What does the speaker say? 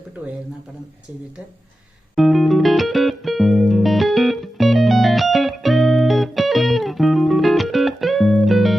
പോയായിരുന്നു ആ പടം ചെയ്തിട്ട്.